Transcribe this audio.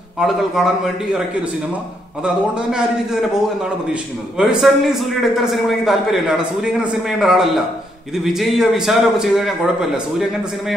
ആളുകൾ കാണാൻ വേണ്ടി ഇറക്കിയൊരു സിനിമ. അതുകൊണ്ട് തന്നെ ആ രീതിക്ക് തന്നെ പോകും എന്നാണ് പ്രതീക്ഷിക്കുന്നത്. പേഴ്സണലി സൂര്യയുടെ ഇത്തരം സിനിമകൾ എനിക്ക് താല്പര്യമില്ല. കാരണം സൂര്യ ഇങ്ങനെ സിനിമ ചെയ്യേണ്ട ആളല്ല. ഇത് വിജയിയോ വിശാലോ ഒക്കെ ചെയ്തു കഴിഞ്ഞാൽ കുഴപ്പമില്ല. സൂര്യ അങ്ങനത്തെ സിനിമ.